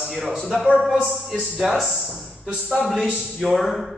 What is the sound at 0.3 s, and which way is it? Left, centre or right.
Speech, centre.